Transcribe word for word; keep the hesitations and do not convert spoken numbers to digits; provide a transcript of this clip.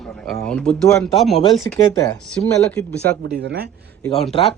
ಅವ್ನು ಬುದ್ಧಿವಂತ, mobile ಸಿಕ್ಕೈತೆ, sim ಎಲ್ಲ ಕಿತ್ತು ಬಿಸಾಕ್ಬಿಟ್ಟಿದ್ದಾನೆ. ಈಗ ಅವ್ನು ಟ್ರ್ಯಾಕ್.